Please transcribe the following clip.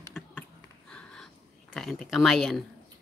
Kain tayo, kamayan.